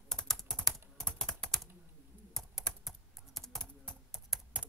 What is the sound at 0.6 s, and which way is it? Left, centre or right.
Typing, centre.